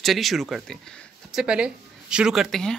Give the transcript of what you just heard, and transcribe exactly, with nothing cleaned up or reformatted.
चलिए शुरू करते हैं। सबसे पहले शुरू करते हैं।